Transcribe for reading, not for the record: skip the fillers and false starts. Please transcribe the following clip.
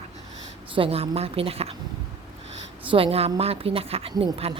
สวยงามมากพี่นะคะ สวยงามมากพี่นะคะ